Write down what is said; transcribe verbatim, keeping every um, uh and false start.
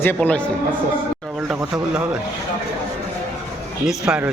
যে পলাইছে। পাল্টা কথা বললে হবে? Miss fire.